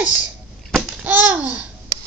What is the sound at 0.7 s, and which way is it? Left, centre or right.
Babbling, centre.